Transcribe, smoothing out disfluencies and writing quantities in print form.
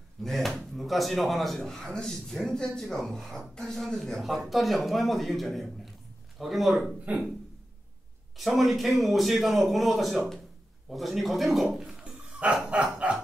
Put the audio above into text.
ねえ。昔の話だ。話全然違う。もうはったりさんですね、やっぱり。はったりじゃん、お前まで言うんじゃねえよ、これ。竹丸。貴様に剣を教えたのはこの私だ。私に勝てるか。